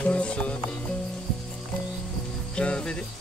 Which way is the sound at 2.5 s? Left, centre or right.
Left.